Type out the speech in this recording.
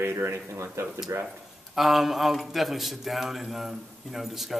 Or anything like that with the draft? I'll definitely sit down and discuss.